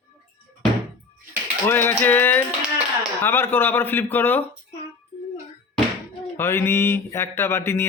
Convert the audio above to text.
হয়ে গেছে। আবার করো, আবার ফ্লিপ করো। হয়নি। একটা বাটি নিয়ে।